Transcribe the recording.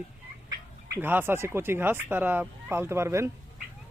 ঘাস আছে, কচি ঘাস, তারা পালতে পারবেন।